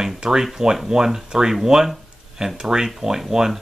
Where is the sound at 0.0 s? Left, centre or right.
Right.